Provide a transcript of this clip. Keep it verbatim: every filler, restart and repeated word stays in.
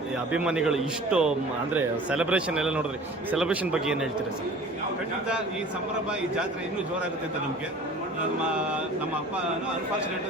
ಈ ಅಭಿಮಾನಿಗಳು ಇಷ್ಟು ಮ- ಅಂದ್ರೆ ಸೆಲೆಬ್ರೇಷನ್ ಎಲ್ಲ ನೋಡಿದ್ರಿ, ಸೆಲೆಬ್ರೇಷನ್ ಬಗ್ಗೆ ಏನು ಹೇಳ್ತೀರಾ ಸರ್? ಖಂಡಿತ ಈ ಸಂಭ್ರಮ, ಈ ಜಾತ್ರೆ ಇನ್ನೂ ಜೋರಾಗುತ್ತೆ ಅಂತ ನಮಗೆ. ನಮ್ಮ ನಮ್ಮ ಅಪ್ಪ ಅನ್ಫಾರ್ಚುನೇಟ್.